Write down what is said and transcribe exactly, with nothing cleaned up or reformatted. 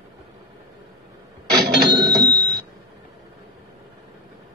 (no speech)